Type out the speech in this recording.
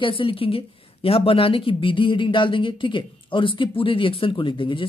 कैसे लिखेंगे, यहाँ बनाने की विधि हेडिंग डाल देंगे, ठीक है, और इसके पूरे रिएक्शन को लिख देंगे।